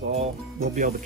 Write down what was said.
All we'll be able to.